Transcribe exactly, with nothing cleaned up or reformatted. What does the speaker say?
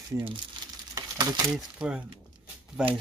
Of a case for